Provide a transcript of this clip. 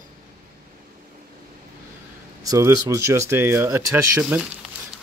So this was just a test shipment.